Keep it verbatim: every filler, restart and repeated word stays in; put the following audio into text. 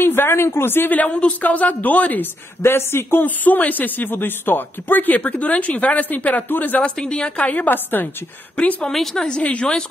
O inverno, inclusive, ele é um dos causadores desse consumo excessivo do estoque. Por quê? Porque durante o inverno as temperaturas elas tendem a cair bastante, principalmente nas regiões